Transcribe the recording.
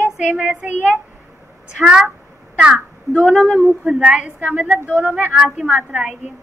Same ऐसे ही है, छाता, दोनों में मुंह खुल रहा है, इसका मतलब दोनों में आ की मात्रा आएगी।